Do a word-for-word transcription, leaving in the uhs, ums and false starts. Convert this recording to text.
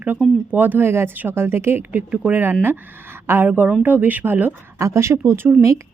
রকম পদ হয়ে গেছে সকাল থেকে একটু একটু করে রান্না। আর গরমটাও বেশ ভালো, আকাশে প্রচুর মেঘ।